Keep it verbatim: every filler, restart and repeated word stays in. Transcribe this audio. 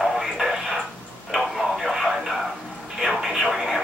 Only death. Don't mourn your friend. You'll be joining him.